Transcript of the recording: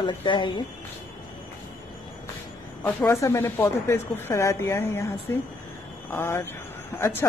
लगता है ये। और थोड़ा सा मैंने पौधों पे इसको फैला दिया है यहाँ से, और अच्छा।